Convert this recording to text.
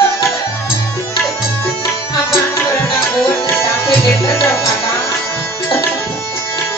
આ 5 વર્ષના કુંવરને સાથે લેતા જાઓ કાકા.